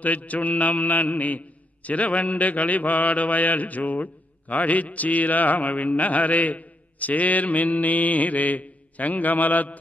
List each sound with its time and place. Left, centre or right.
0.0 s a man's voice: left